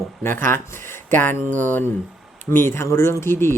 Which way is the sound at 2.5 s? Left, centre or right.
Left.